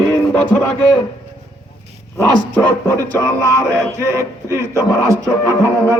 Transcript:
3 বছর আগে রাষ্ট্র পরিচালনার যে 31 দফা রাষ্ট্র কাঠামো।